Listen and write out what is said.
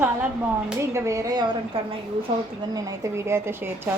చాలా బాగుంది. ఇంకా వేరే ఎవరికన్నా యూస్ అవుతుందని నేనైతే వీడియో అయితే షేర్ చేస్తాను.